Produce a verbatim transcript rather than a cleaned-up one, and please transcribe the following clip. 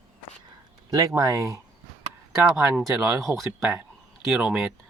เลขไมล์ เก้าพันเจ็ดร้อยหกสิบแปด กิโลเมตร